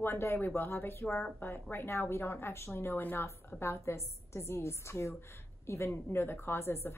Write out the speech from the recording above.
One day we will have a cure, but right now we don't actually know enough about this disease to even know the causes of